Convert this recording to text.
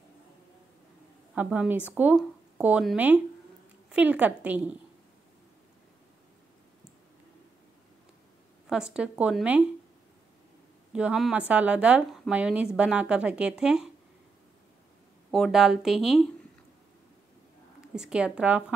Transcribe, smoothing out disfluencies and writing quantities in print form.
अब हम इसको कोन में फिल करते हैं। फर्स्ट कोन में जो हम मसालादार मायोनीज बना कर रखे थे वो डालते हैं। इसके अतराफ।